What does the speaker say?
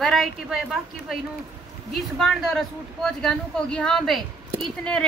Variety भाई। बाकी भाई नू जिस बाण द्वारा सूट पहुंच गया नू कहोगी हाँ भाई इतने।